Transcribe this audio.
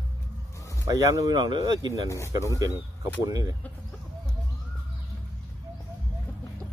พยายามนะพี่น้องเด้อ กินนั่นขนมเส้นข้าวปุ้นนี่เลย